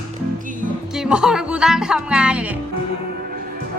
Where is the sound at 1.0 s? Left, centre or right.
Centre.